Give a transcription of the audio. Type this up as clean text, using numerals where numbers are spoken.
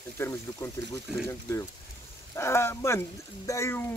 Em termos do contributo que a gente deu. Ah, mano, dai.